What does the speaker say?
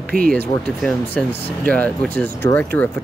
Has worked with him since, which is director of